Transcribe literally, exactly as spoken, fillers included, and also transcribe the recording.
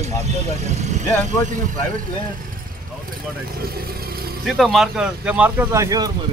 Markers are here. They are encroaching in private land. How they got access? See the markers. The markers are here, मरे.